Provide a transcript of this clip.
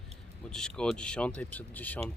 Bo gdzieś koło 10, przed 10.